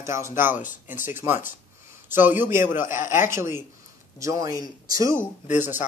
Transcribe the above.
$9,000 in 6 months. So you'll be able to actually join two business